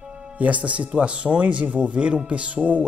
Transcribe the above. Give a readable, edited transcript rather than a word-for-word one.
E estas situações envolveram pessoas.